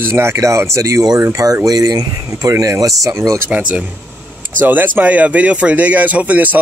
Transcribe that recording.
Just knock it out instead of you ordering part, waiting, and putting it in, unless it's something real expensive. So that's my video for today, guys. Hopefully this helps.